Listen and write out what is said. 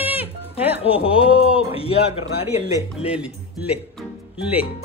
है। ओहो भैया गर्रारी, ले ले ले ले ले।